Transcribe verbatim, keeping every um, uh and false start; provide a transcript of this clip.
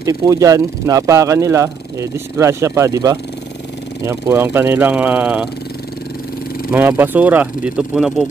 Po dyan, naapakan nila, eh, disgrasya pa, di ba? Yan po ang kanilang uh, mga basura. Dito po na po.